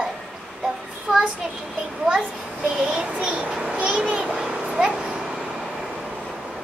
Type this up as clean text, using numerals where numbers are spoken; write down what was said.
The first little pig was lazy. He did.